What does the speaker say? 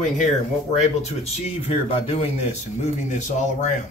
Here and what we're able to achieve here by doing this and moving this all around.